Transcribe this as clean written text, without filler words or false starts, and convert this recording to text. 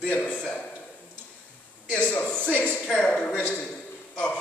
Benefactor. It's a fixed characteristic of